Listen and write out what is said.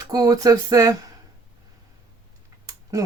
Це все. Ну,